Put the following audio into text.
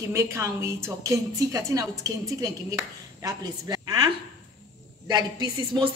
Kin mek am wit, ɔ kentik. A tink na wit kentik dɛn kin mek da ples blak. Dat di pieces, most